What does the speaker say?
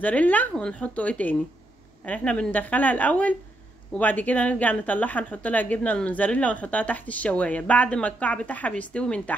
الموتزاريلا ونحطه إيه تاني. يعني إحنا بندخلها الأول وبعد كده نرجع نطلعها نحط لها الجبنة الموتزاريلا ونحطها تحت الشوايه بعد ما القاع بتاعها بيستوي من تحت.